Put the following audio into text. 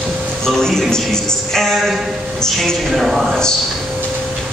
Believing Jesus and changing their lives.